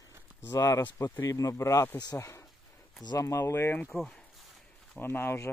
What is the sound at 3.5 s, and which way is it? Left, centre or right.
Speech, left.